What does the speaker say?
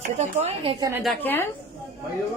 Ito po, kay Canada, Ken?